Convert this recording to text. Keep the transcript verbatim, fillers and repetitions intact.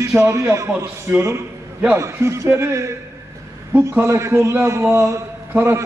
Çağrı yapmak istiyorum. Ya Kürtleri bu karakollarla, karakol